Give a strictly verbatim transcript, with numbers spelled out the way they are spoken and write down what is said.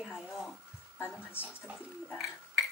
하여 많은 관심 부탁드립니다.